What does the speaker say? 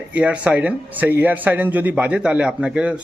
air siren, সেই air siren যদি বাজে তাহলে আপনাকে